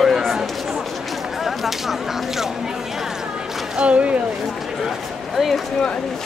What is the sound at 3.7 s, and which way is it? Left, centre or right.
Speech, right.